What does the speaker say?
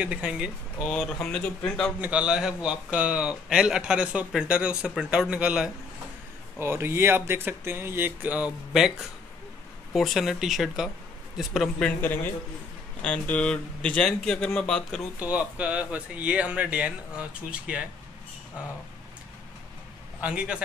दिखाएंगे। और हमने जो प्रिंट आउट निकाला है वो आपका L1800 printer है, उससे प्रिंट आउट निकाला है। और ये आप देख सकते हैं, ये एक बैक पोर्शन है टी शर्ट का जिस पर हम प्रिंट करेंगे। एंड डिज़ाइन की अगर मैं बात करूँ तो आपका वैसे ये हमने डिज़ाइन चूज किया है। आगे का।